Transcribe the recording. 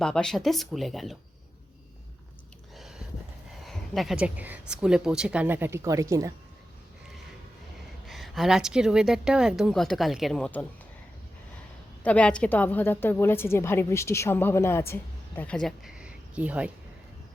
বাবার সাথে স্কুলে গেল। দেখা যাক স্কুলে পৌঁছে কান্নাকাটি করে কি না। আর আজকের ওয়েদারটাও একদম গতকালকের মতন। তবে আজকে তো আবহাওয়া দপ্তর বলেছে যে ভারী বৃষ্টির সম্ভাবনা আছে, দেখা যাক কি হয়।